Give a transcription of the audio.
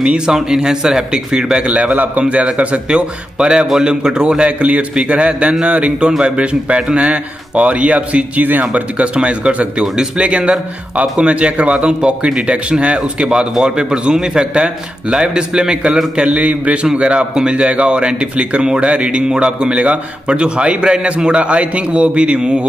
Mi sound enhancer haptic feedback level आप कम ज्यादा कर सकते हो, पर है वॉल्यूम कंट्रोल है, क्लियर स्पीकर है, then ringtone vibration pattern है, और ये आप चीजें यहाँ पर कस्टमाइज कर सकते हो। डिस्प्ले के अंदर आपको मैं चेक करवाता हूँ, पॉकेट डिटेक्शन है, उसके बाद wallpaper zoom effect है, लाइव डिस्प्ले में कलर कैलिब्रेशन वगैरह आपको मिल जाएगा, और anti flicker mode है, रीडिंग मोड आपको मिलेगा। बट जो high brightness mode है I think वो भी रिमूव।